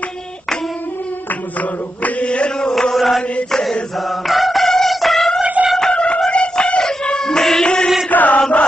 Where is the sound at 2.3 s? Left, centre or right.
Left.